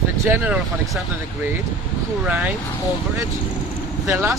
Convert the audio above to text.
The general of Alexander the Great, who reigned over Egypt. The last